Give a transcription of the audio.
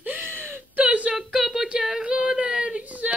Τόσο κόπο και αγώνα έριξα.